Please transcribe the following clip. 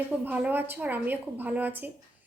খুব ভালো আছো আর আমিও খুব ভালো আছি।